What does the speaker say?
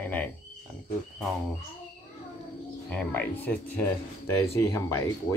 Này đánh cước ngon 27 TC 27 của.